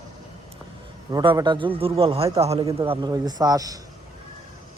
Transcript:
Rotavator যদি দুর্বল হয় তাহলে কিন্তু আপনার ওই যে চাষ।